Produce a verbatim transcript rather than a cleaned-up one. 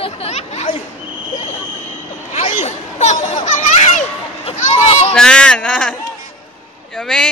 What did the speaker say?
น่าน่า อย่าไม่